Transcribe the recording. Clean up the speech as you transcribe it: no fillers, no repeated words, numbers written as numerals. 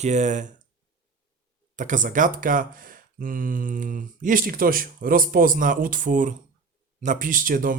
Taka zagadka. Jeśli ktoś rozpozna utwór, napiszcie do